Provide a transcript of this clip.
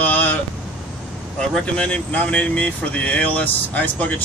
Recommending, nominating me for the ALS Ice Bucket.